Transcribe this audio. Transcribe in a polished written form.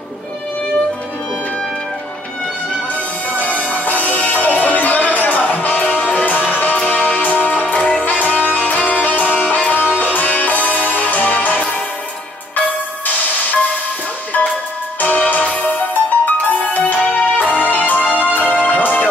もうこれ言わなくてよかった。